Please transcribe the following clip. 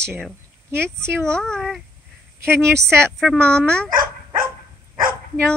You. Yes, you are. Can you set for Mama? No.